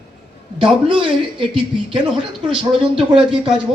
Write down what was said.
WATP কেন হঠাৎ করে ষড়যন্ত্র করে আজকে কাজ?